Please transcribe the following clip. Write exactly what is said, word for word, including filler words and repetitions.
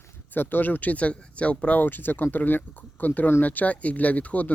Це теж вчиться, ця вправа вчиться контроль, контроль м'яча і для відходу.